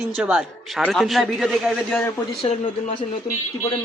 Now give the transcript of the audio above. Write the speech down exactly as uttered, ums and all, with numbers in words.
তিনশো বাদ। সাড়ে তিনশো। আপনার ভিডিও দেখে আসবে দুই হাজার পঁচিশ সালের নতুন মাসের নতুন ত্রিপটের।